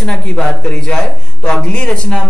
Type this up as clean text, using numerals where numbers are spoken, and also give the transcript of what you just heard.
रचना की बात करी जाए तो अगली रचना।